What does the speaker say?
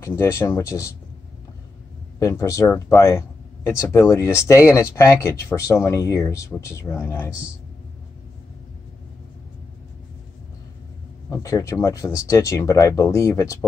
Condition, which has been preserved by its ability to stay in its package for so many years, which is really nice. I don't care too much for the stitching, but I believe it's supposed